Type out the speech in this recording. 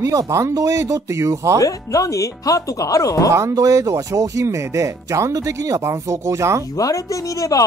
君はバンドエイドって言う派？え、何？歯とかあるん？バンドエイドは商品名で、ジャンル的には絆創膏じゃん。言われてみれば。